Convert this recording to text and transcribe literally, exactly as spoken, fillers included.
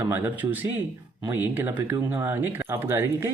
అమ్మగారు చూసి అమ్మో ఏంటి ఇలా పెక్కుతున్నావా అని అప్పుడు అడిగితే.